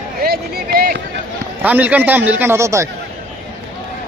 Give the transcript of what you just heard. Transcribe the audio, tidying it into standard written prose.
थांब नीलकंठ, थांब नीलकंठ, हातात आहे.